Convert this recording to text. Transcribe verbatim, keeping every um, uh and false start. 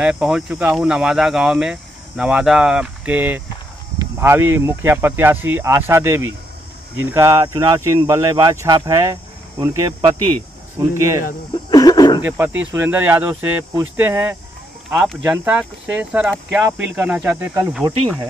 मैं पहुंच चुका हूं नवादा गांव में। नवादा के भावी मुखिया प्रत्याशी आशा देवी, जिनका चुनाव चिन्ह बल्लेबाज छाप है, उनके पति उनके उनके पति सुरेंद्र यादव से पूछते हैं, आप जनता से सर आप क्या अपील करना चाहते हैं? कल वोटिंग है।